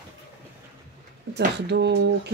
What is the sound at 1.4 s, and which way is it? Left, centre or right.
Speech, right.